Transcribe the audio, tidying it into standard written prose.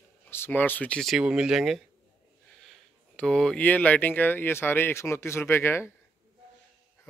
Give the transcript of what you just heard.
Smart switches चाहिए वो मिल जाएंगे। तो ये लाइटिंग का ये सारे 129 रुपये का है।